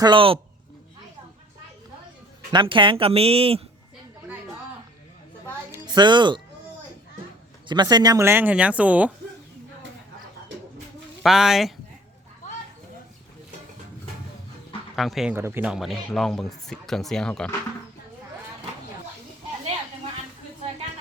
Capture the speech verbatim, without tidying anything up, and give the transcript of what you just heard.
ครบ น้ำแข็งก็มี ซื้อ สิมาเส้นย่างมือแรงเห็นยังสู ไป ฟังเพลงก่อนเด้อพี่น้องบัดนี้ ลองเบิ่งเครื่องเสียงเขาก่อน แล้วจังว่าอันคือซอยกัน